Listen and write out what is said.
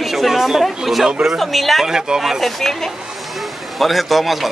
¿Su nombre? Mucho gusto, Milagro. Jorge Tomás. Para servirle. Jorge Tomás.